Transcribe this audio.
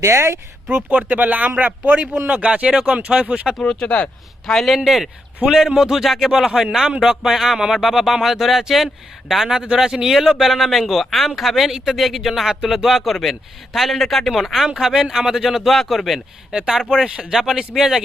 দেয়, প্রুভ করতে পারলে আমরা পরিপূর্ণ গাছ এরকম 6 ফুট 7 ফুট উচ্চতার থাইল্যান্ডের ফুলের মধু যাকে বলা হয়, নাম ডকমাই আম। আমার বাবা বাম হাতে ধরে আছেন, ডান হাতে ধরে আছেন yellow banana mango. আম খাবেন ইত্যাদি একটির জন্য হাত তুলে দোয়া করবেন। থাইল্যান্ডের কাটিমন আম খাবেন, আমাদের জন্য দোয়া করবেন। তারপরে জাপানিজ মিয়াজাকি।